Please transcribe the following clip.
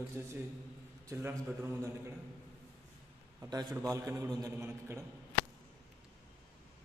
వచ్చేసి children's bedroom ఉందండి ఇక్కడ. అటాచ్డ్ బాల్కనీ కూడా ఉందండి మనకి ఇక్కడ.